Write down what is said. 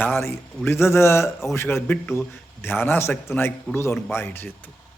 ಉಳಿದದ ಅಂಶಗಳು ಬಿಟ್ಟು ಧ್ಯಾನಾಸಕ್ತನಾಗಿ ಕೂಡುವುದು ಅವನಿಗೆ ಭಾಳ ಹಿಡಿಸಿತ್ತು.